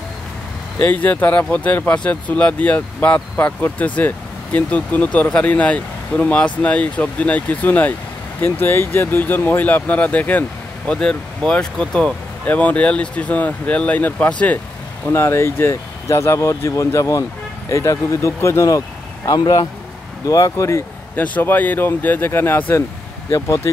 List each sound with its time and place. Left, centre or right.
0.7 s speech: centre
10.9 s speech: centre; by 18.8 s left
20.2 s speech: left
21.2 s speech: left